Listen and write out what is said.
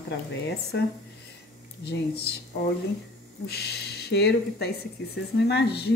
Travessa. Gente, olhem o cheiro que tá isso aqui. Vocês não imaginam.